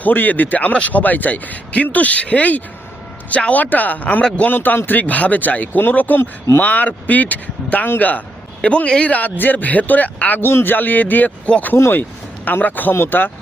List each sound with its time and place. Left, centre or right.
0.0 s speech: left
4.2 s speech: centre
4.4 s a man's voice: left
11.8 s a man's voice: left